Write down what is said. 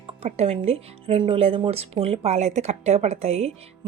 పట్టవండి. 2 లేదా 3 స్పూన్లు పాలు అయితే కరెక్ట్గా పడతాయి.